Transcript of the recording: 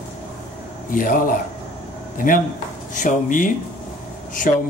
E olha lá, tá vendo? Xiaomi, Xiaomi.